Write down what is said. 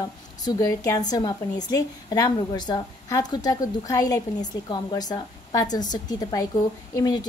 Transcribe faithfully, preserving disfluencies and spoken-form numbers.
Sugar, क्यान्सरमा पनि यसले राम्रो गर्छ। हात खुट्टाको दुखाइलाई पनि यसले कम गर्छ। पाचन शक्ति, तपाईँको इम्युनिटी।